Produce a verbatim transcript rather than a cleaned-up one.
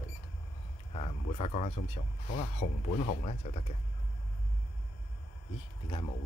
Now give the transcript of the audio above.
啊，唔會發光啦，鬆弛熊。好啦，熊本熊咧就得嘅。咦？點解冇？